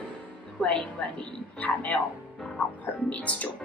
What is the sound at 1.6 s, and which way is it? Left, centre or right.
Speech, left.